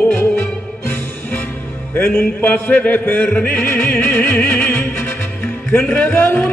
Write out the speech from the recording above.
En un pase de Fermín, se enredaron.